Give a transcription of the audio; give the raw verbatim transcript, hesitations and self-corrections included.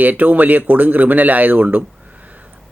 ഏറ്റവും വലിയ കൊടും ക്രിമിനലായതുകൊണ്ടും.